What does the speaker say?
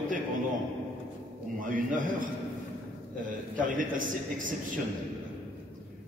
Pendant au moins une heure, car il est assez exceptionnel.